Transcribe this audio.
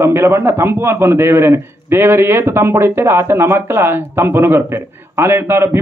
ತಂಬಿಲ ಬಣ್ಣ ತಂಪು ಮಲ್ಪನು ದೇವರೇನು ದೇವರು ಏತು ತಂಪುಡಿತ್ತಾರೆ ಆತ ನಮಕ್ಕಲ ತಂಪುನು ಕೊರ್ಪೇರು. ಆನೆ.